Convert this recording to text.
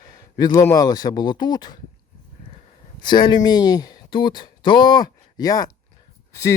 Відламалося було тут. Це алюміній, тут, то я всі.